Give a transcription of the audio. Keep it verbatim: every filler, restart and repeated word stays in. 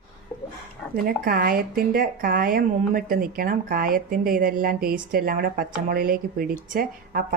ഇതിന് കായത്തിന്റെ കായം മുമ്പിട്ട് നിൽക്കണം. കായത്തിന്റെ ഇതെല്ലാം ടേസ്റ്റ് എല്ലാം കൂടെ പച്ചമുളകിലേക്ക് പിടിച്ച് ആ.